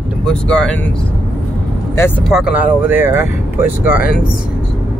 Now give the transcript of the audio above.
The Busch Gardens. That's the parking lot over there, Busch Gardens.